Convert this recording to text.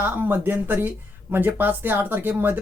मध्यंतरी म्हणजे 5 ते 8 तारखेमध्ये.